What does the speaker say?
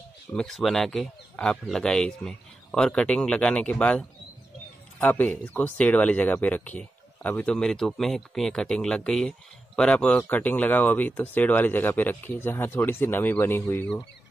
Mix बना के आप लगाइए इसमें। और कटिंग लगाने के बाद आप इसको शेड वाली जगह पे रखिए। अभी तो मेरी धूप में है क्योंकि ये कटिंग लग गई है, पर आप कटिंग लगाओ अभी तो शेड वाली जगह पे रखिए जहाँ थोड़ी सी नमी बनी हुई हो।